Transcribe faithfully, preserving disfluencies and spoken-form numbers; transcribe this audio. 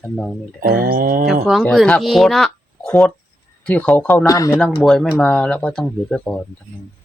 ทำนองนี้แหละ อ๋อ เจ้าของพื้นที่เนาะ โค้ดที่เขาเข้าน้ำมีนักมวยไม่มาแล้วก็ต้องหยุดไปก่อนทำนอง